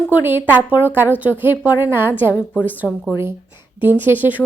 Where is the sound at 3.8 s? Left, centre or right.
Right.